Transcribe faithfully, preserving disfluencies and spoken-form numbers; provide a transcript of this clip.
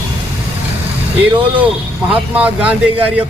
ఈరోజు మహాత్మా గాంధీ గారి యొక్క.